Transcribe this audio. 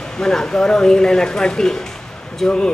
మన గౌరవనీయులైనటువంటి జోగు.